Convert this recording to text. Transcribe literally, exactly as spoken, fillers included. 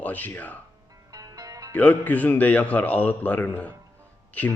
Acıya. Gökyüzünde yakar ağıtlarını. Kim